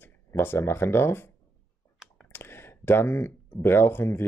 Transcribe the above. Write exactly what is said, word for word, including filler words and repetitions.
was er machen darf. Dann brauchen wir